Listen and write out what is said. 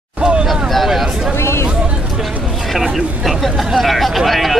Alright, well, hang on.